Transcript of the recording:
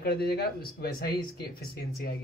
कर दीजिएगा, वैसा ही इसकी एफिशिएंसी आएगी।